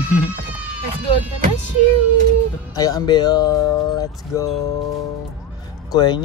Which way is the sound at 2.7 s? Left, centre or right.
Centre.